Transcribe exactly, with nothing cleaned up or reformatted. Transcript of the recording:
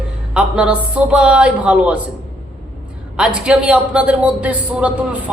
আপনারা সবাই ভালো আছেন। আজকে আমি আপনাদের মধ্যে সূরাতুল।